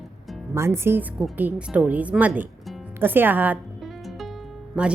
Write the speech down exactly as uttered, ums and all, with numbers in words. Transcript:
मानसीज cooking स्टोरीजमध्ये. कसे आहात? माझी?